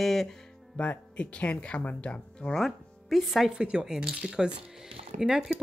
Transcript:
But it can come undone, all right? Be safe with your ends because, you know, people